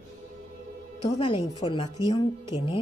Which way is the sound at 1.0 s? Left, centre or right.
Centre.